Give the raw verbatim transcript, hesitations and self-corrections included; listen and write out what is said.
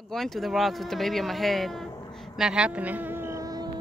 Going through the rocks with the baby on my head. Not happening.